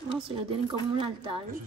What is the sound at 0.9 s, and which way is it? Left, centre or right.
Speech, centre.